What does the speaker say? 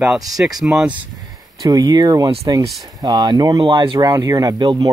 About 6 months to a year, once things normalize around here and I build more